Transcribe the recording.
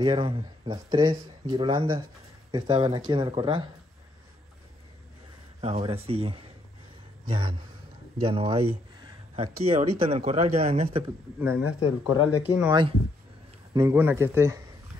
Dieron las tres guirlandas que estaban aquí en el corral. Ahora sí, ya no hay. Aquí ahorita en el corral, ya en este el corral de aquí no hay ninguna que esté.